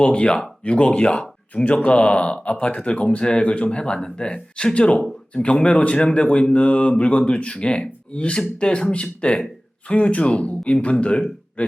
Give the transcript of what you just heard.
9억 이하, 6억 이하 중저가 아파트들 검색을 좀 해봤는데 실제로 지금 경매로 진행되고 있는 물건들 중에 20대, 30대 소유주인 분들의